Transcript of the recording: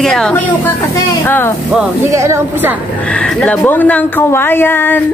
Sige, oh. Tumayo ka kasi. Oh. Oh, sige, ano, umpisa. Labong ng kawayan.